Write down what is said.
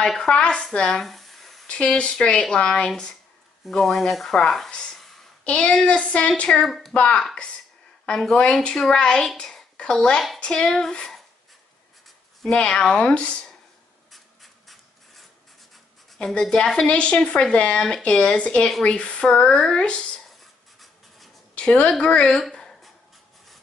I cross them, two straight lines going across. In the center box, I'm going to write collective nouns, and the definition for them is it refers to a group.